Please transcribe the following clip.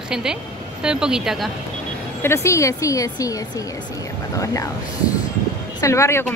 Gente, se ve poquita acá. Pero sigue, sigue, sigue, sigue, sigue para todos lados. Es el barrio.